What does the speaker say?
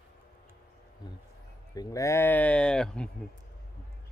ถึงแล้ว